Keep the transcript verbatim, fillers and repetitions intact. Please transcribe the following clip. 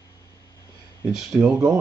It's still going.